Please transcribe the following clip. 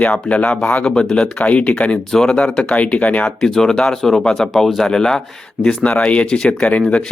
आपल्याला भाग बदलत काही ठिकाणी जोरदार तर काही ठिकाणी अति जोरदार स्वरूपाचा पाऊस झालेला दिसणार आहे. याची शेतकऱ्यांनी दक्ष.